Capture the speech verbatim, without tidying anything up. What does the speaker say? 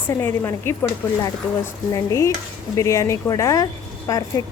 అనేది మనకి పొడి పొడిలాడుతూ వస్తుందండి. బిర్యానీ కూడా పర్ఫెక్ట్.